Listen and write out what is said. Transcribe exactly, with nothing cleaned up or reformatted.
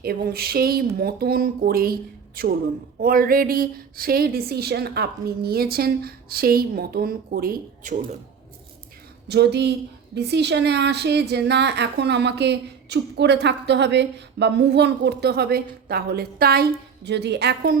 এবং সেই মতন করেই চলুন। অলরেডি সেই ডিসিশন আপনি নিয়েছেন, সেই মতন করেই চলুন। যদি ডিসিশনে আসে যে না, এখন আমাকে চুপ করে থাকতে হবে বা মুভ অন করতে হবে, তাহলে তাই। যদি এখন।